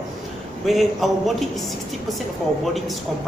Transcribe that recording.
Where our body is 60% of our body is comprised.